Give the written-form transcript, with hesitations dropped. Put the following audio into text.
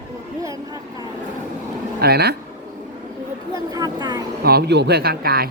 เพื่อนข้างกาย อะไรนะ อยู่กับเพื่อนข้างกาย อ๋ออยู่กับเพื่อนข้างกาย